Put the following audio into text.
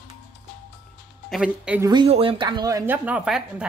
Em ví dụ em căn đúng không, em nhấp nó là phát, em thả.